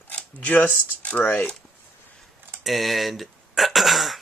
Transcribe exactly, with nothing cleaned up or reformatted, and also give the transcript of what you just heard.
Just right. And